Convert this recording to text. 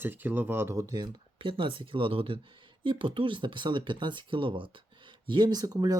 кВт годин, 15 кВт годин. І потужність написали 15 кВт. Ємність акумулятора.